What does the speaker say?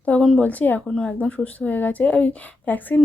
তখন বলছি এখনও একদম সুস্থ হয়ে গেছে। ওই ভ্যাকসিন।